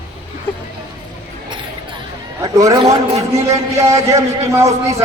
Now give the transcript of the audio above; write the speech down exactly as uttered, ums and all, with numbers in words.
આ Doraemon Disneyland થી આવ્યા છે, મિકી માઉસ ની.